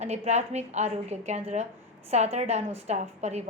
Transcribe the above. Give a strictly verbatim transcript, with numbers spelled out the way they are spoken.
અને પ્રાથમિક આરોગ્ય કેન્દ્ર સાતરડાનો સ્ટાફ પરિવાર.